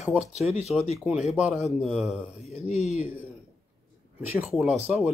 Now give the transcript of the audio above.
المحور الثالث غادي يكون عبارة عن يعني ماشي خلاصة.